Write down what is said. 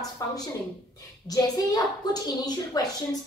Functioning. जैसे ही आप कुछ इनिशियल क्वेश्चंस।